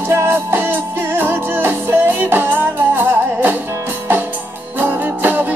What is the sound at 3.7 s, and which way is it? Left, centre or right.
Music, right.